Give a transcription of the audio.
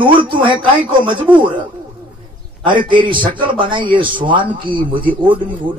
नूर, तू है काई को मजबूर। अरे तेरी शक्ल बनाई है स्वान की, मुझे ओढ़नी ओढ़।